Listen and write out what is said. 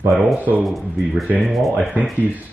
But also the retaining wall, I think he's